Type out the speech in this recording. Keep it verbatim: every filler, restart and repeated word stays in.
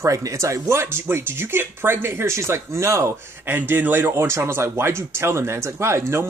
Pregnant. It's like, what? Wait, did you get pregnant here? She's like, no. And then later on, Shauna's like, why'd you tell them that? It's like, why? No.